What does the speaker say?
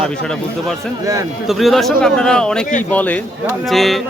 বিষয়টা বুঝতে পারছেন। তো প্রিয় দর্শক, আপনারা অনেকেই বলে যে